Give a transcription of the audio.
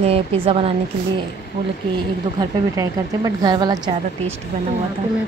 Pizza बनाने के लिए बोले कि एक दो घर पे भी ट्राई करते हैं, बट घर वाला ज़्यादा टेस्ट बना हुआ था। मैं।